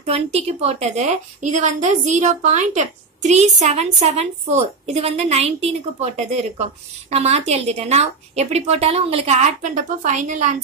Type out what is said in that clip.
20க்கு போட்டது. இது வந்து 0.3774. இது வந்து 19க்கு போட்டது இருக்கும். நான் மாற்றி எழுதிட்டேன். நான் எப்படி போட்டாலும் உங்களுக்கு ஆட் பண்ணுறப்போ ஃபைனல் ஆன்சர்.